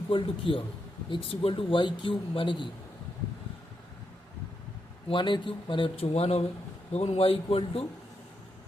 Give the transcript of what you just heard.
Equal to কী হবে? X equal to y cube মানে কি? ওয়ানের কিউব মানে হচ্ছে ওয়ান হবে। যখন Y equal to